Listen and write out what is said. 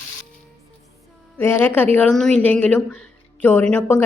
വേറെ കറികളൊന്നും ഇല്ലെങ്കിലും ചോറിനൊപ്പം.